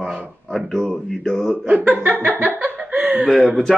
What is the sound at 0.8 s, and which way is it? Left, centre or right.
Speech, centre.